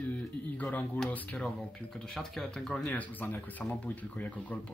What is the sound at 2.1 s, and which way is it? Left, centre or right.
Speech, centre.